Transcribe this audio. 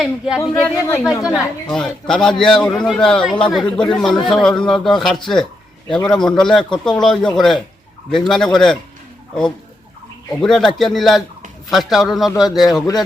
হয়, তারা যে অরুণোদয় ওলা গরিব গরিব মানুষের অরুণোদয় খাটছে, এবারে মণ্ডলে কত বড় ইয়ে করে, বেইমানে করে। ওগুরে ডাকিয়া নিলা পাঁচটা অরুণোদয় দে, ওগুরে।